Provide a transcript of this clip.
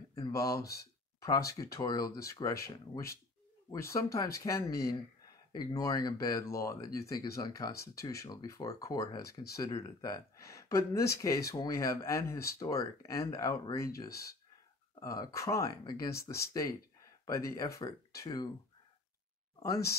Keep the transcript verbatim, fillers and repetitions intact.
Involves prosecutorial discretion, which, which sometimes can mean ignoring a bad law that you think is unconstitutional before a court has considered it that. But in this case, when we have an historic and outrageous uh, crime against the state by the effort to